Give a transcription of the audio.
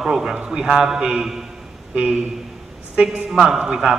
Programs. We have a 6 months, we have